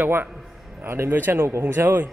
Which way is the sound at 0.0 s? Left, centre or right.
Right.